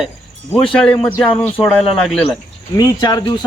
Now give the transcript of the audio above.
गोशाळेमध्ये आणून सोडायला लागलेला आहे. मी 4 दिवस.